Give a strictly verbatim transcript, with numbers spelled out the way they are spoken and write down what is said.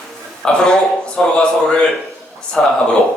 앞으로 서로가 서로를 사랑함으로.